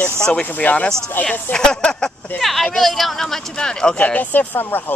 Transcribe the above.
So we can be honest? Yeah, I really don't know much about it. Okay. I guess they're from Rehoboth.